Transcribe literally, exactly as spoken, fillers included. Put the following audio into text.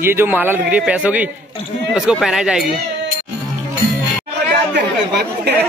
ये जो माला लग रही है पैसों की, उसको पहनाई जाएगी।